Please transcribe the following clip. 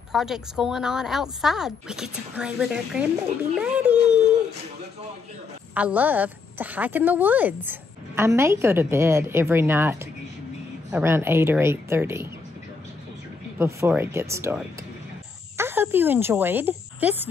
Projects going on outside. We get to play with our grandbaby, Maddie. I love to hike in the woods. I may go to bed every night around 8 or 8:30 before it gets dark. I hope you enjoyed this.